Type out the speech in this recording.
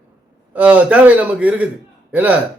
தேவை நமக்கு இருக்குது. ஏன்னா.